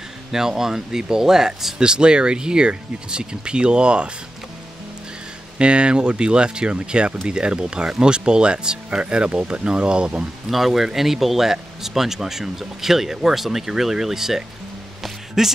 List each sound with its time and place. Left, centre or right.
0.3 s speech: centre
5.6 s speech: centre
10.5 s speech: centre
15.0 s music: centre